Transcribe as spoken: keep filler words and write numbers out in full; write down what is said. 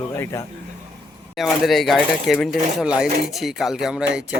গাড়িটা আমাদের এই গাড়িটার কেবিন টেবিন সব লাগিয়ে দিয়েছি। কালকে আমরা এই।